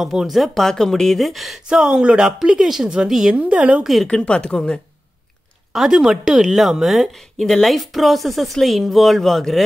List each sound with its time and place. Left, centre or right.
0.0 s a woman's voice: centre
1.7 s a woman's voice: centre
3.3 s a woman's voice: right
3.8 s a woman's voice: centre
4.1 s a woman's voice: centre
5.7 s a woman's voice: centre